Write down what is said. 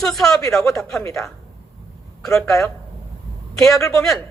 사업이라고 답합니다. 그럴까요? 계약을 보면